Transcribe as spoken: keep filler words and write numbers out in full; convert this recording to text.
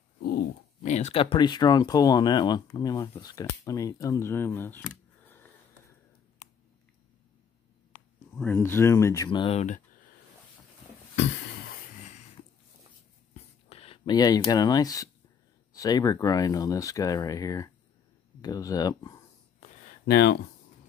Ooh, man, it's got pretty strong pull on that one. Let me lock this guy. Let me unzoom this. We're in zoomage mode. But yeah, you've got a nice saber grind on this guy right here. It goes up. Now,